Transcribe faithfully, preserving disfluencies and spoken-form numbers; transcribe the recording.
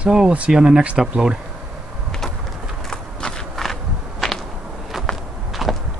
So we'll see you on the next upload.